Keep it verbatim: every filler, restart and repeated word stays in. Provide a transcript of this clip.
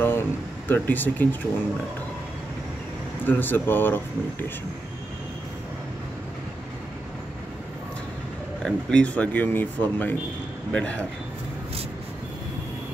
Around thirty seconds to one minute. There is the power of meditation. And please forgive me for my bed hair.